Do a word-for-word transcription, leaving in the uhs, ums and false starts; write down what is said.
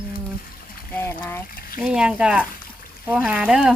ม ใจหลาย นี่ยังก็ โทรหาเด้อ